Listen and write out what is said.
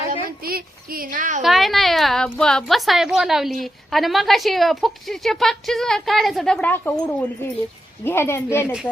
मला म्हणती की ना. काय नाही, बसाय बोलावली आणि मग अशी फुकचीचे पक्षी काड्याचं डबडा उडवून गेली घेण्या देण्याचं.